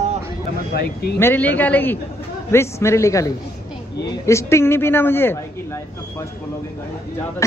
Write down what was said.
भाई की मेरे लिए क्या लेगी विश, मेरे लिए क्या लेगी? स्टिंग नहीं पीना मुझे। भाई की लाइफ का फर्स्ट व्लॉग है।